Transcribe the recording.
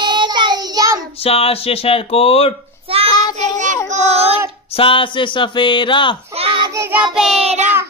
शलजम। सा से सरकोट। सा से सरकोट। सा से सफेरा। सा से सपेरा।